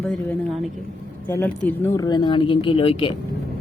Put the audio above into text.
രൂപയെന്ന് കാണിക്കും, ചിലയിടത്ത് 200 രൂപയെന്ന് കാണിക്കും കിലോയ്ക്ക്.